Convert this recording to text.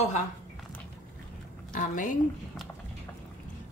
Roja. Amén.